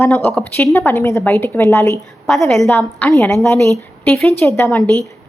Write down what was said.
మనం ఒక చిన్న పని మీద బయటికి వెళ్ళాలి, పద వెళ్దాం అని అనగానే టిఫిన్ చేద్దామండి.